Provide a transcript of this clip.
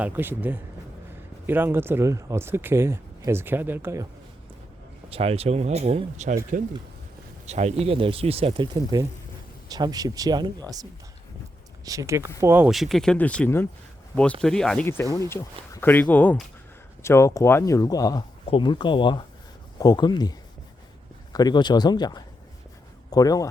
알 것인데 이러한 것들을 어떻게 해석해야 될까요? 잘 적응하고 잘 견디고 잘 이겨낼 수 있어야 될 텐데 참 쉽지 않은 것 같습니다. 쉽게 극복하고 쉽게 견딜 수 있는 모습들이 아니기 때문이죠. 그리고 저 고환율과 고물가와 고금리 그리고 저성장, 고령화.